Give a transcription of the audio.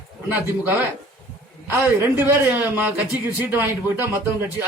அண்ணா திமுகவை. 2 பேர் கட்சிக்கு சீட்டு வாங்கிட்டு போயிட்டா மற்றவங்க கட்சி.